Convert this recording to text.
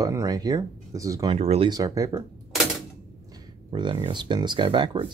Button right here. This is going to release our paper. We're then going to spin this guy backwards.